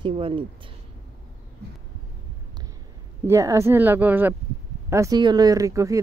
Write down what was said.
Igualito. Ya hace la gorra. Así yo lo he recogido.